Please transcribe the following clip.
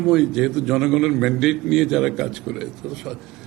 যেহেতু জনগণের ম্যান্ডেট নিয়ে যারা কাজ করে, তো।